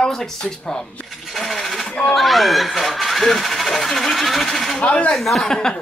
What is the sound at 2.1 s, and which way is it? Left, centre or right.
Speech, centre.